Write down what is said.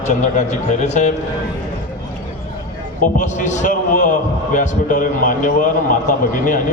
चंद्रकांतजी खैरे साहेब, उपस्थित सर्व व्यासपीठावरील मान्यवर, माता भगिनी आणि